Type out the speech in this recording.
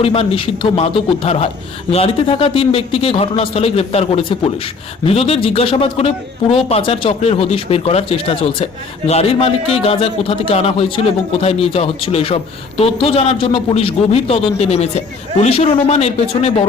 পরিমাণ নিষিদ্ধ মাদক উদ্ধার হয়। গাড়িতে থাকা তিন ব্যক্তিকে ঘটনাস্থলে গ্রেপ্তার করেছে পুলিশ। ধৃতদের জিজ্ঞাসাবাদ করে পুরো পাচার চক্রের হদিশ বের করার চেষ্টা চলছে। গাড়ির মালিককে এই গাঁজা কোথা থেকে আনা হয়েছিল এবং কোথায় নিয়ে যাওয়া হচ্ছিল, এসব তথ্য জানার জন্য পুলিশ গভীর তদন্তে নেমেছে। পুলিশের অনুমান, এর পেছনে বড়